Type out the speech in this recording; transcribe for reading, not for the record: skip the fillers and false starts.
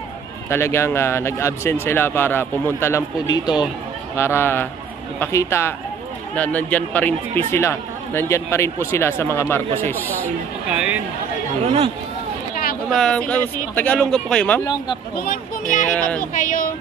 Talagang nag-absent sila para pumunta lang po dito para ipakita na nandyan pa rin po sila. Nandyan pa rin po sila sa mga Marcoses. Pagkain. Ano na? Ma'am, taga-Olongapo po kayo, ma'am? Olongapo. Bumiyahe pa po kayo.